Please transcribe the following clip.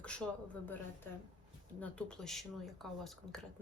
Якщо ви берете на ту площину, яка у вас конкретно.